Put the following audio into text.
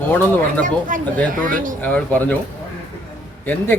പോകണമെന്ന് പറഞ്ഞപ്പോൾ അദ്ദേഹത്തോട് അയാൾ പറഞ്ഞു, എന്റെ